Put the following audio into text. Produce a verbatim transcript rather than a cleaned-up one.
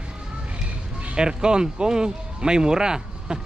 Aircon kung may mura.